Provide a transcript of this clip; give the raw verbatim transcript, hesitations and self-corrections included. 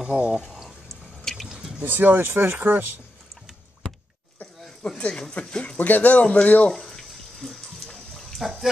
Hole. You see all these fish, Chris? We'll take a, we got that on video.